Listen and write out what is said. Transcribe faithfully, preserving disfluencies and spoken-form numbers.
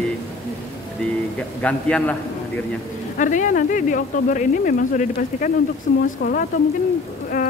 Di gantian lah hadirnya. Artinya nanti di Oktober ini memang sudah dipastikan untuk semua sekolah atau mungkin uh,